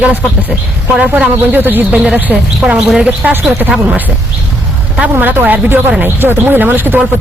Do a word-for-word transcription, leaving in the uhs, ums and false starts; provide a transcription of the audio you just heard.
গালাজ করতেছে। করার পরে আমার বোন যেহেতু জিত বেঁধে রাখছে, পরে আমার বোনের তাস করে একটা থাপড় মারছে। থাপড় মারা তো আর ভিডিও করে নাই, যেহেতু মহিলা মানুষ কিন্তু অল্প।